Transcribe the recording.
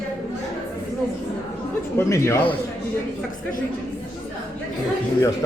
Поменялось. Так скажите. Ну, я.